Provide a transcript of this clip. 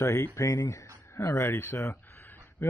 I hate painting. Alrighty, so we